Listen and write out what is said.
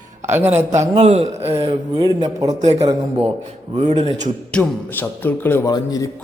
അങ്ങനെ തങ്ങൾ വീടിന്റെ പുറത്തേക്കിറങ്ങുമ്പോൾ വീടിന് ചുറ്റും ശത്രുക്കൾ വളഞ്ഞിരിക്കും.